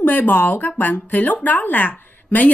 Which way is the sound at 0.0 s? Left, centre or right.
Left.